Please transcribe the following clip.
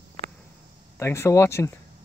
Thanks for watching.